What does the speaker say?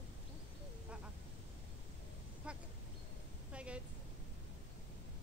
Ah, ah. Pack. Fregels.